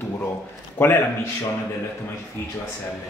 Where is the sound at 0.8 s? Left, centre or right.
Left.